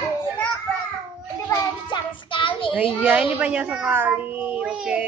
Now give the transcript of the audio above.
Ini panjang sekali. Iya, ini panjang sekali. Oke.